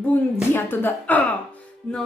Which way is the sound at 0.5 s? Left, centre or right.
Left.